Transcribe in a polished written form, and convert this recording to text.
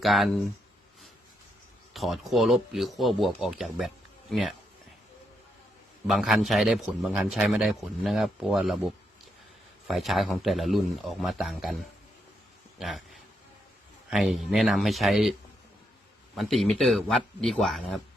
การ ถอดขั้วลบหรือขั้วบวกออกจากแบตเนี่ย บางคันใช้ได้ผล บางคันใช้ไม่ได้ผลนะครับ เพราะว่าระบบ ไฟชาร์จของแต่ละรุ่นออกมาต่างกัน ให้แนะนำให้ใช้ มัลติมิเตอร์วัดดีกว่านะครับ